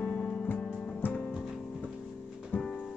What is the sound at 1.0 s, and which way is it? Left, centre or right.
Music, left.